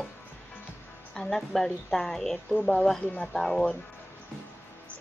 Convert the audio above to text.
anak balita, yaitu bawah 5 tahun.